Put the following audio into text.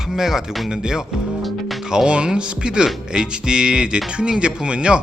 판매가 되고 있는데요. 다온 스피드 HD 이제 튜닝 제품은요.